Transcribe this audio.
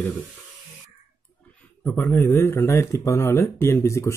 இப்போ பாருங்கள், இது 2014 TNPSC question.